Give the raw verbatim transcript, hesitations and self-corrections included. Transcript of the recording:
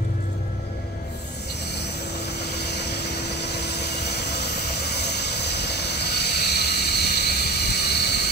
(no speech)